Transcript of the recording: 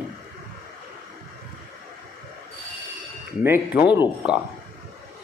मैं क्यों रुका?